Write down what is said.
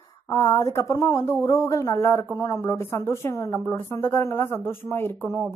அதுக்கப்புறமா வந்து உறவுகள் நல்லா இருக்கணும், நம்மளுடைய சந்தோஷங்கள், நம்மளோட சொந்தக்காரங்கெல்லாம் சந்தோஷமாக இருக்கணும்.